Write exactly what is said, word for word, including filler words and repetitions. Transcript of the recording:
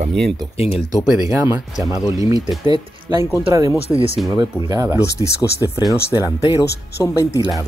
En el tope de gama, llamado Limited Tech, la encontraremos de diecinueve pulgadas. Los discos de frenos delanteros son ventilados.